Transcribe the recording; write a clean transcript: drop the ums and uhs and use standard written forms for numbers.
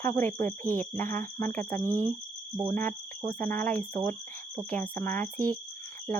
ถ้าผู้ใดเปิดเพจนะคะ มันก็จะมีโบนัสโฆษณาไลฟ์สด โปรแกรมสมาชิก แล้ว